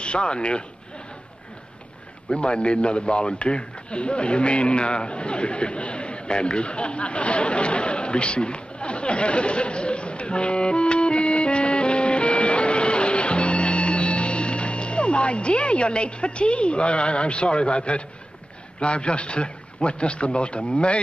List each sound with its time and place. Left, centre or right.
0.0 s a man's voice: left
2.3 s a man's voice: left